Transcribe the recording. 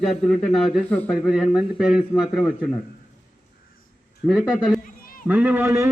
విద్యార్థులు ఉంటే నాకు తెలిసి ఒక 10-15 మంది పేరెంట్స్ మాత్రమే వచ్చున్నారు. మిగతా తల్లి మళ్ళీ వాళ్ళు.